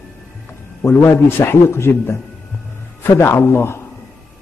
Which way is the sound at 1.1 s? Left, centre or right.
Left.